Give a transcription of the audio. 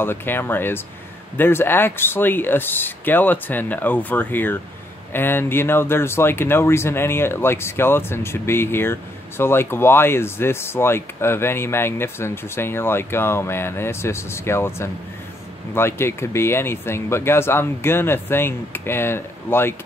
The camera is. There's actually a skeleton over here, and you know, there's like no reason any like skeleton should be here. So like, why is this like of any magnificence? You're saying, you're like, oh man, it's just a skeleton. Like, it could be anything. But guys, I'm gonna think and like